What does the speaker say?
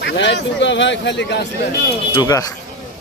ভাই খালি গাছ। টুকা।